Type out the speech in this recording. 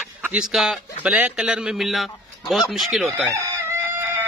जिसका black colour में मिलना बहुत मुश्किल होता है।